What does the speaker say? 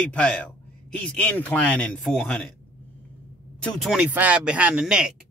Pal. He's inclining 400. 225 behind the neck.